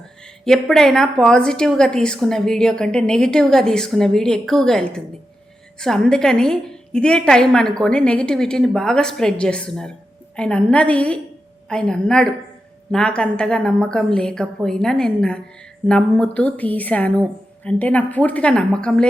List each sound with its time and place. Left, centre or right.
0.0 s a woman's voice: centre